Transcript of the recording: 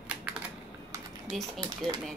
This ain't good, man.